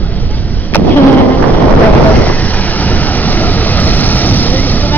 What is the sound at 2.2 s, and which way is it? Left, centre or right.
Vehicle, left.